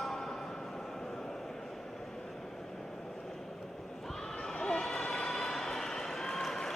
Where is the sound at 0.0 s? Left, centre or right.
Centre.